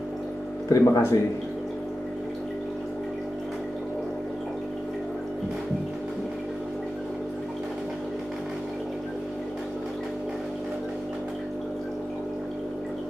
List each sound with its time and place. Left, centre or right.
0.7 s speech: left